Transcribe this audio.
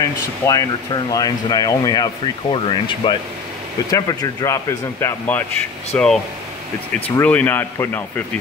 Inch supply and return lines, and I only have 3/4 inch, but the temperature drop isn't that much, so it's really not putting out 50